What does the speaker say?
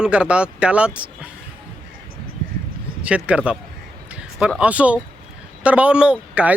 करतात त्यालाच छेद करतात. पण असो, तर भावांनो काय.